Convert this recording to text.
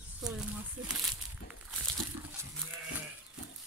Soyulması.